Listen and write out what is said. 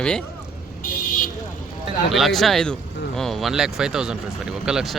అవి 1,05,000, 1,05,000 ఫ్రెండ్స్. మరి 1 లక్ష.